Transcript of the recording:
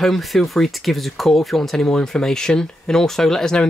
Home, feel free to give us a call if you want any more information, and also let us know in